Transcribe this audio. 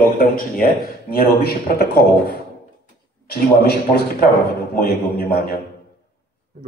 Lockdown czy nie, nie robi się protokołów. Czyli łamie się polskie prawo według mojego mniemania.